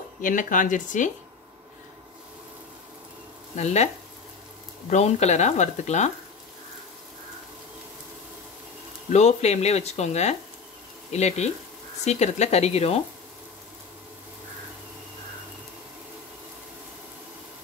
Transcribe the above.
எண்ணெய் காஞ்சிருச்சு. நல்ல ப்ரௌன் கலராக வறுத்துக்கலாம். லோ ஃப்ளேம்லேயே வச்சுக்கோங்க, இல்லாட்டி சீக்கிரத்தில் கருகிரும்.